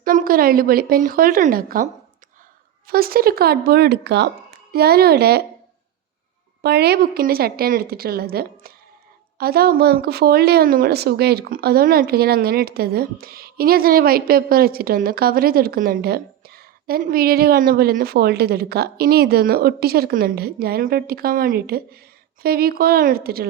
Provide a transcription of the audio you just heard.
നമുക്കൊരു അടിപൊളി pen holder ഉണ്ടാക്കാം. ഫസ്റ്റ് ഒരു കാർഡ്ബോർഡ് എടുക്കാം. ഞാനിവിടെ പഴയ ബുക്കിന്റെ ചട്ടയാണ് എടുത്തിട്ടുള്ളത്. അതാവുമ്പോൾ നമുക്ക് ഫോൾഡ് ചെയ്യാൻ ഒന്നും കൂടെ സുഖമായിരിക്കും. അതുകൊണ്ടാണ് കേട്ടോ ഞാൻ അങ്ങനെ എടുത്തത്. ഇനി അതിനെ വൈറ്റ് പേപ്പർ വെച്ചിട്ടൊന്ന് കവർ ചെയ്തെടുക്കുന്നുണ്ട്. Then വീഡിയോയിൽ കാണുന്ന പോലെ ഒന്ന് ഫോൾഡ് ചെയ്തെടുക്കുക. ഇനി ഇതൊന്ന് ഒട്ടിച്ചെടുക്കുന്നുണ്ട്. ഞാനിവിടെ ഒട്ടിക്കാൻ വേണ്ടിയിട്ട് ഫെവിക്കോളാണ് എടുത്തിട്ടുള്ളത്.